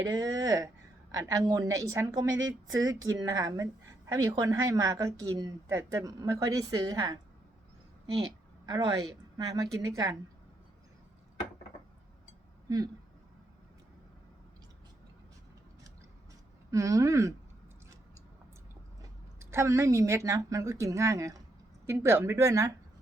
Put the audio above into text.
เด้ออันองุ่นเนี่ยอีฉันก็ไม่ได้ซื้อกินนะคะมันถ้ามีคนให้มาก็กิน แต่จะไม่ค่อยได้ซื้อค่ะ นี่ อร่อยมากินด้วยกัน ถ้ามันไม่มีเม็ดนะ มันก็กินง่ายไง กินเปลือกมันไปด้วยนะ